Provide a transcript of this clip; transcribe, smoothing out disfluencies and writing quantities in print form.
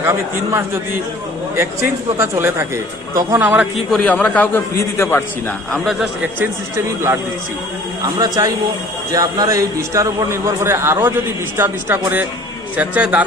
আগামী 3 মাস যদি এক্সচেঞ্জ প্রথা চলে থাকে, তখন আমরা কি করি? আমরা কাউকে ফ্রি দিতে পারছি না, আমরা জাস্ট এক্সচেঞ্জ সিস্টেমই ব্লাড দিচ্ছি। আমরা চাইবো যে আপনারা এই 20টার উপর নির্ভর করে আরও যদি 20টা 20টা করে স্বেচ্ছায় দান।